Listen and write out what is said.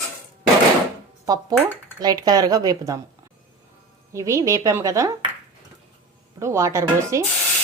పప్పు లైట్ కలర్గా వేపుదాము. ఇవి వేపాము కదా, ఇప్పుడు వాటర్ పోసి.